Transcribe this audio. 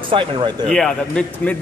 Excitement right there. Yeah, that mid.